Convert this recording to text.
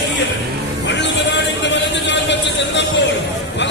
വള്ളുവനാടിന്റെ വലതുകാൽ വെച്ച് ചെന്നപ്പോൾ.